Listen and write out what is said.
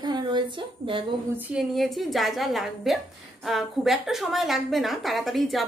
এখানে রয়েছে, ব্যাগও গুছিয়ে নিয়েছি, যা যা লাগবে। খুব একটা সময় লাগবে না, তাড়াতাড়ি যাব।